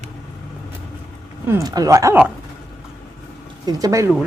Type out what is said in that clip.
อร่อย อร่อย ถึงจะไม่หรู